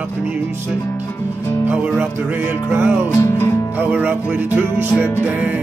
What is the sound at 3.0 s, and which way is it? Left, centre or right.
Speech, left.